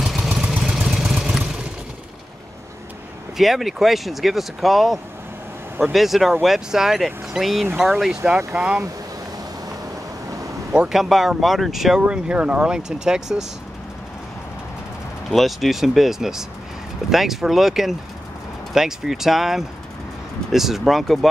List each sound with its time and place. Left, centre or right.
0.0 s vehicle: centre
0.3 s vehicle: centre
3.3 s speech: centre
8.5 s speech: centre
10.9 s speech: centre
12.1 s speech: centre
15.3 s speech: centre